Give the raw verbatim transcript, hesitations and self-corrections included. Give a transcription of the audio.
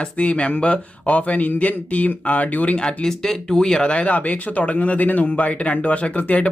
As the member of an Indian team during at least two year. അതായത് അപേക്ഷ തുടങ്ങുന്നതിന് മുമ്പായിട്ട് രണ്ട് വർഷം കൃത്യമായിട്ട്.